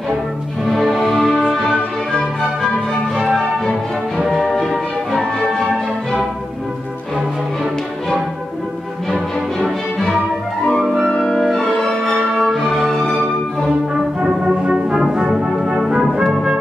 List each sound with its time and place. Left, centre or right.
0.7 s music: centre
4.5 s music: centre
9.1 s music: centre
12.2 s music: centre
14.2 s music: centre
15.6 s brass instrument: centre